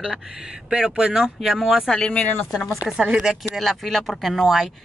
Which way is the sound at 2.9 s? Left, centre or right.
Centre.